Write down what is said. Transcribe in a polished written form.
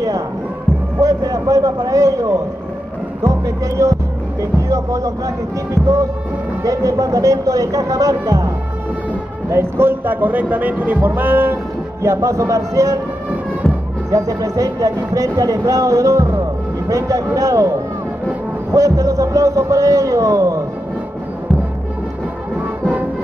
Fuerte las palmas para ellos. Dos pequeños vestidos con los trajes típicos del departamento de Cajamarca. La escolta correctamente uniformada y a paso marcial se hace presente aquí frente al estrado de honor y frente al jurado. Fuertes los aplausos para ellos.